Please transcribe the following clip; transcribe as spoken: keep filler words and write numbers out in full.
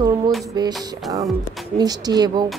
তরমুজ বেশ মিষ্টি এবং।